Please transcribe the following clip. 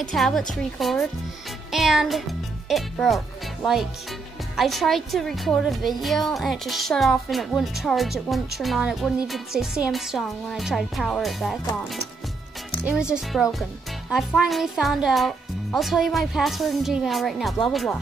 Tablet to record, and it broke. Like, I tried to record a video and it just shut off and it wouldn't charge, it wouldn't turn on, it wouldn't even say Samsung when I tried to power it back on. It was just broken. I finally found out. I'll tell you my password in Gmail right now, blah blah blah.